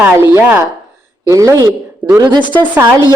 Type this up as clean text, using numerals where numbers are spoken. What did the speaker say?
இல்லை, துரதிருஷ்டசாலியா?